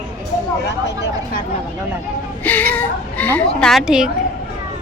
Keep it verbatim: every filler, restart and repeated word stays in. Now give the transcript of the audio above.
তা ঠিক।